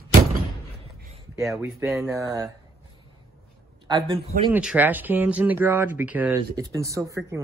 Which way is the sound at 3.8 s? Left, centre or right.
Centre.